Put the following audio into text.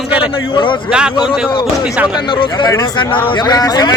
केले 10 कोणत्या गोष्टी सांगा.